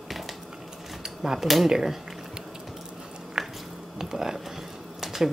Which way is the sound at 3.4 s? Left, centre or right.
Centre.